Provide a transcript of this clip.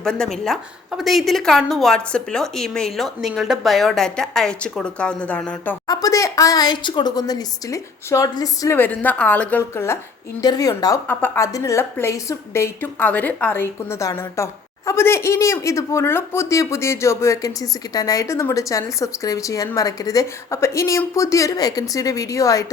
നിർബന്ധമില്ല. അപ്പോൾ ഇതിൽ കാണുന്ന വാട്സപ്പിലോ ഇമെയിലോ നിങ്ങളുടെ ബയോഡാറ്റ അയച്ചു കൊടുക്കാവുന്നതാണ് കേട്ടോ. അപ്പോൾ ആ അയച്ചു കൊടുക്കുന്ന ലിസ്റ്റിൽ ഷോർട്ട് ലിസ്റ്റിൽ വരുന്ന ആളുകൾക്കുള്ള ഇന്റർവ്യൂ ഉണ്ടാവും. അപ്പോൾ അതിനുള്ള പ്ലേസും ഡേറ്റും അവർ അറിയിക്കുന്നതാണ് കേട്ടോ. അപ്പോൾ ഇനിയും ഇതുപോലുള്ള പുതിയ പുതിയ ജോബ് വേക്കൻസീസ് കിട്ടാനായിട്ട് നമ്മുടെ ചാനൽ സബ്സ്ക്രൈബ് ചെയ്യാൻ മറക്കരുത്. അപ്പോൾ ഇനിയും പുതിയൊരു വേക്കൻസിയുടെ വീഡിയോ ആയിട്ട്.